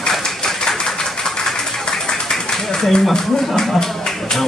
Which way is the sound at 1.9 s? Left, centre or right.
Left.